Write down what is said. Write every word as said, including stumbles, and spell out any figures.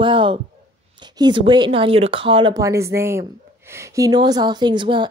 Well. He's waiting on you to call upon his name. He knows all things well.